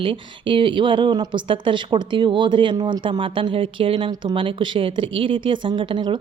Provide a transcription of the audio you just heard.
ಇವರು ನಾವು ಪುಸ್ತಕ ತರಿಸ್ಕೊಡ್ತೀವಿ, ಓದಿರಿ ಅನ್ನುವಂಥ ಮಾತನ್ನು ಹೇಳಿ ಕೇಳಿ ನನಗೆ ತುಂಬಾ ಖುಷಿ ಆಯ್ತು ರೀ. ಈ ರೀತಿಯ ಸಂಘಟನೆಗಳು.